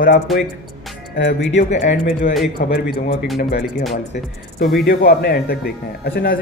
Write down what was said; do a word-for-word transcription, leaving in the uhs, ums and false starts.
और आपको एक वीडियो के एंड में जो है एक खबर भी दूंगा किंगडम वैली के हवाले से, तो वीडियो को आपने एंड तक देखना है। अच्छा।